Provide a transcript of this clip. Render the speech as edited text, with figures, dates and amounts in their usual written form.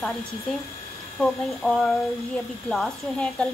सारी चीज़ें हो गई। और ये अभी ग्लास जो है कल।